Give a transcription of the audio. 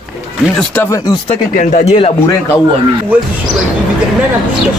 Usitake kaenda jela bure nkaua mimi. Huwezi shika hivi, nani akushika?